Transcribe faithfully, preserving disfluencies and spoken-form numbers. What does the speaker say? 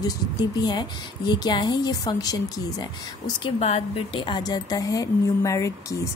जो जितनी भी हैं ये क्या है, ये फंक्शन कीज़ हैं। उसके बाद बेटे आ जाता है न्यूमेरिक कीज़।